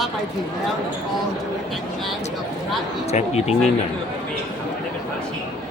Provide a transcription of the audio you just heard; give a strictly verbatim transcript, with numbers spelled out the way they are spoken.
ไปถึงแล้วน้องออมจะไปแต่งงานกับพระ แจ็คอีนิ่งๆหน่อย ผมเองครับได้เป็นพระชิง